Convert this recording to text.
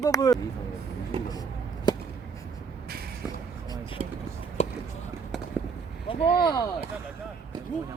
Come on!